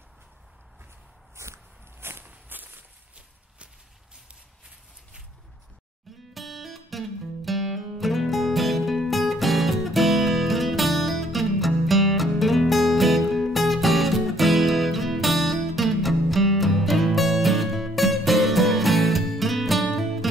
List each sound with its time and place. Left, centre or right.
2.0 s walk: right
2.2 s walk: right
6.3 s music: centre